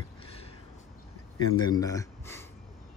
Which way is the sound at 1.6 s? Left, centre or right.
Centre.